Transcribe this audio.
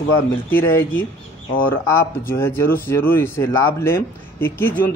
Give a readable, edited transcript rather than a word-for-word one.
सुबह मिलती रहेगी और आप जो है ज़रूर से ज़रूर इसे लाभ लें। 21 जून।